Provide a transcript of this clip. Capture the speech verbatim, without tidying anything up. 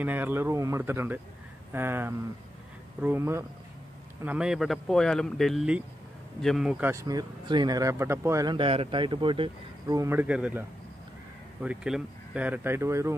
ശ്രീനഗറിൽ റൂം എടുത്തിട്ടുണ്ട്. റൂം നമ്മ എവിടെ പോയാലും ഡൽഹി, ജമ്മു കാശ്മീർ, ശ്രീനഗർ എവിടെ പോയാലും ഡയറക്റ്റായിട്ട് പോയിട്ട് റൂം എടുക്കരുതില്ല. ഒരിക്കലും ഡയറക്റ്റായിട്ട് പോയി റൂം.